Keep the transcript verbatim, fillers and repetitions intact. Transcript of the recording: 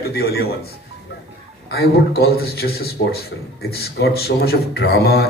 To the earlier ones? I would call this just a sports film. It's got so much of drama.